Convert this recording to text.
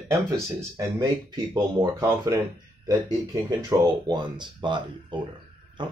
Emphasis and make people more confident that it can control one's body odor.